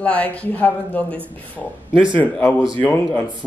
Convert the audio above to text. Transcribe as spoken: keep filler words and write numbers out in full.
Like you haven't done this before. Listen, I was young and full.